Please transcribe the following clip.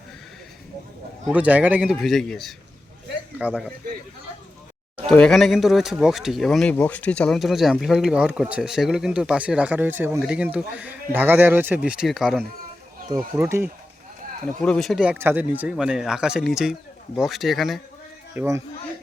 পুরো জায়গাটা কিন্তু ভিজে গিয়েছে, কাদা কাদা। তো এখানে কিন্তু রয়েছে বক্সটি এবং এই বক্সটি চালানোর জন্য যে অ্যাম্পলিফায়ারগুলি ব্যবহার করছে সেগুলো কিন্তু পাশে রাখা রয়েছে এবং এটি কিন্তু ঢাকা দেওয়া রয়েছে বৃষ্টির কারণে। তো পুরোটি মানে পুরো বিষয়টি এক ছাদের নিচেই, মানে আকাশের নিচেই বক্সটি এখানে এবং।